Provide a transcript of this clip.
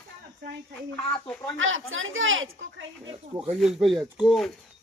આ છોકરાની આ લપસણી જો હેચકો ખાઈ. હેચકો ખાઈએ છે ભાઈ, હેચકો.